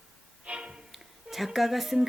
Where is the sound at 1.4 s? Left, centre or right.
Centre.